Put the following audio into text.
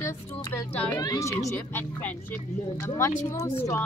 Us to build our relationship and friendship much more strong.